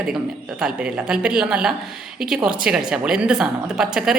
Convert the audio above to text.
അധികം താല്പര്യമില്ല. താല്പര്യമില്ലെന്നല്ല, എനിക്ക് കുറച്ച് കഴിച്ചാൽ പോലെ എന്ത് സാധനം, അത് പച്ചക്കറി.